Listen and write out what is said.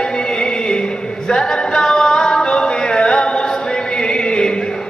مسلمين، زانت توادد يا مسلمين.